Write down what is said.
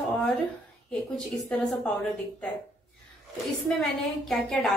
और ये कुछ इस तरह से पाउडर दिखता है। तो इसमें मैंने क्या क्या डाला।